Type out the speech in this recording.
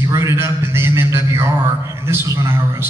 He wrote it up in the MMWR, and this was when I was